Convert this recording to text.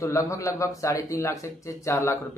तो लगभग लगभग 3.5 लाख से 4 लाख रुपए।